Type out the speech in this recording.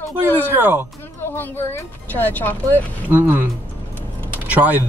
Look at this girl. I'm so hungry. Try the chocolate. Mm-mm. Try